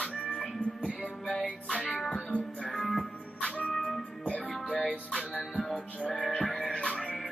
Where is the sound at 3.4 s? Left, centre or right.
Left.